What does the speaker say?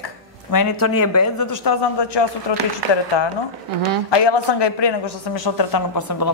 Meni to nije bed, zato što ja znam da ću ja sutra otići u teretanu. A jela sam ga i prije nego što sam išla u teretanu pa sam bila.